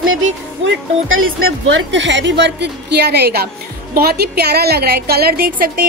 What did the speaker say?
में भी full total इसमें work, heavy work किया रहेगा, बहुत ही प्यारा लग रहा है। कलर देख सकते हैं।